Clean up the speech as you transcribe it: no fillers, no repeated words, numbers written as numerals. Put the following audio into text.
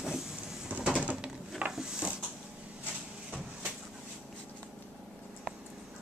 (no speech)